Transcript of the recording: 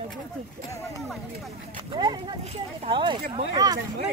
Đấy,